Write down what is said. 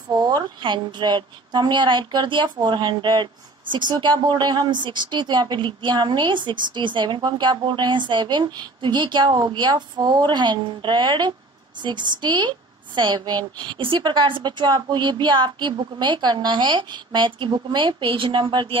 400। तो हमने यहाँ राइट कर दिया 400। 6 को क्या बोल रहे हैं हम? 60, तो यहाँ पे लिख दिया हमने 60। 7 को हम क्या बोल रहे हैं? 7, तो ये क्या हो गया? 467। इसी प्रकार से बच्चों आपको ये भी आपकी बुक में करना है, मैथ की बुक में पेज नंबर दिया।